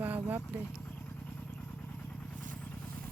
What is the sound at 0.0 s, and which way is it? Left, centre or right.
Vehicle, right.